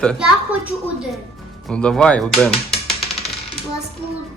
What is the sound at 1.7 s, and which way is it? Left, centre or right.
Speech, centre.